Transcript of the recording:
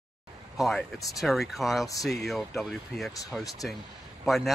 Hi, it's Terry Kyle, CEO of WPX Hosting. By now,